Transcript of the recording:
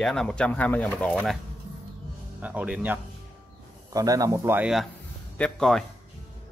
Giá là 120.000 một ổ này. Ổ điện Nhật. Còn đây là một loại tép còi.